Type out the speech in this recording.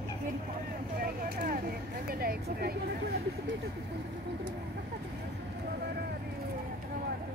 Anche lei. Quella bicicletta.